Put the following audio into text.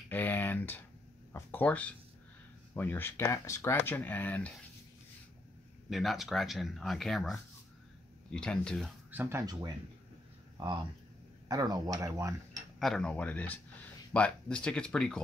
And of course, when you're scratching and you're not scratching on camera, you tend to sometimes win. I don't know what I won. I don't know what it is, but this ticket's pretty cool.